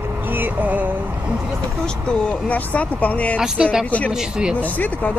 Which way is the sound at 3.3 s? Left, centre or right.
Centre.